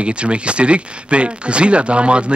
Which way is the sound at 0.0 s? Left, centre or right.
Right.